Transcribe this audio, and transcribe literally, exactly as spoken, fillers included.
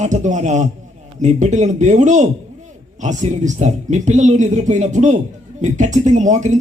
మాట ద్వారా నీ బిడ్డలను దేవుడు ఆశీర్వదిస్తారు. మీ పిల్లలు నిద్రపోయినప్పుడు మీరు ఖచ్చితంగా మోకరించి.